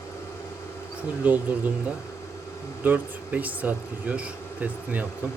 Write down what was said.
Full doldurduğumda 4-5 saat gidiyor. Testini yaptım.